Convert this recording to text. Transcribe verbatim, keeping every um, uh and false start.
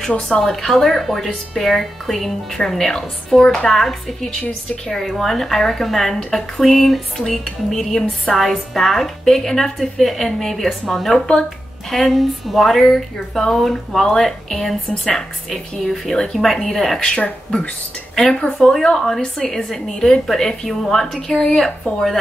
Solid color or just bare, clean, trim nails. For bags, if you choose to carry one, I recommend a clean, sleek, medium-sized bag, big enough to fit in maybe a small notebook, pens, water, your phone, wallet, and some snacks if you feel like you might need an extra boost. And a portfolio honestly isn't needed, but if you want to carry it for the